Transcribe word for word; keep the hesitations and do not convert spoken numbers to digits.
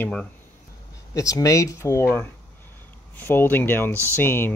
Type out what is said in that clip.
It's made for folding down seams.